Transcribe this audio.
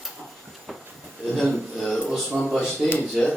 Efendim, Osman Baş deyince.